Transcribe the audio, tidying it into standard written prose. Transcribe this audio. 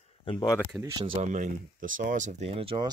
And by the conditions, I mean the size of the energizer.